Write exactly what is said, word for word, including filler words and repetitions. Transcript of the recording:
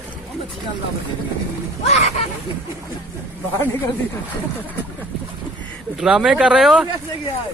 बाहर निकल दिया। ड्रामे कर रहे हो।